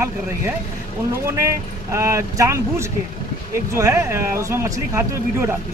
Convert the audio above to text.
कर रही है। उन लोगों ने जानबूझ के एक जो है उसमें मछली खाते हुए वीडियो डाल दी।